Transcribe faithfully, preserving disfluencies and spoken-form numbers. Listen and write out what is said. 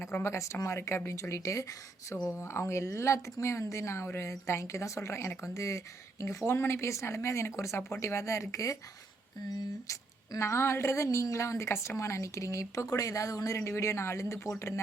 எனக்கு ரொம்ப கஷ்டமாக இருக்குது அப்படின்னு சொல்லிட்டு. ஸோ அவங்க எல்லாத்துக்குமே வந்து நான் ஒரு thank you தான் சொல்கிறேன். எனக்கு வந்து நீங்கள் ஃபோன் பண்ணி பேசினாலுமே அது எனக்கு ஒரு சப்போர்ட்டிவாக தான் இருக்குது. நான் அழுறதை நீங்களாம் வந்து கஷ்டமாக நினைக்கிறீங்க. இப்போ கூட ஏதாவது ஒன்று ரெண்டு வீடியோ நான் அழுந்து போட்டிருந்தேன்.